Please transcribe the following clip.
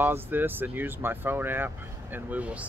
Pause this and use my phone app, and we will